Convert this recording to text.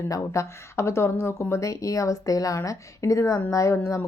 ഉണ്ടാവും കേട്ടോ. അപ്പോൾ തുറന്ന് നോക്കുമ്പോൾ ഈ അവസ്ഥയിലാണ്. ഇനി ഇത് നന്നായി ഒന്ന് നമുക്ക്